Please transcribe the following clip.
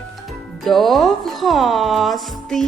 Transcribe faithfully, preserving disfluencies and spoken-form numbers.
Довгастий.